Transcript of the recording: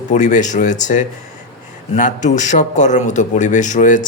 পরিবেশ রয়েছে, নাট্য উৎসব করার মতো পরিবেশ রয়েছে।